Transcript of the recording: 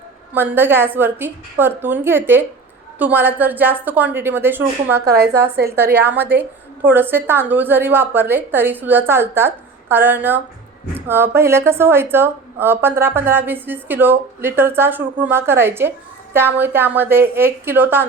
मंद गॅसवरती परतून घेते. तुम्हाला जर जास्त क्वांटिटीमध्ये शिरखुर्मा करायचा असेल तर यामध्ये थोडेसे तांदूळ जरी वापरले तरीसुद्धा चालतात, कारण पहिलं कसं व्हायचं, 15-15 20-20 किलो लिटरचा शिरखुर्मा करायचे, त्यामुळे त्यामध्ये 1 किलो तांदूळ.